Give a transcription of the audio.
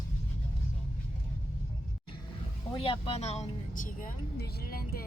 우리 아빠 나온 지금 뉴질랜드.